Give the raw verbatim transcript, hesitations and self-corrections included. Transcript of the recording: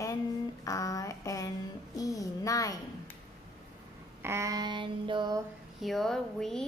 N I N E, nine. And uh, here we